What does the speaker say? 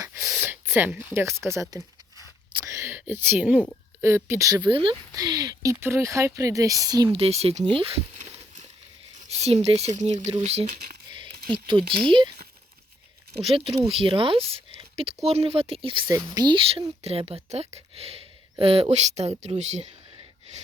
Це, як сказати, ці, ну, підживили. І хай прийде 7-10 днів. 7-10 днів, друзі. І тоді вже другий раз підкормлювати, і все. Більше не треба, так? Ось так, друзі.